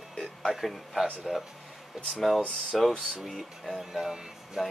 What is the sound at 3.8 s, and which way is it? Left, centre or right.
Music, centre.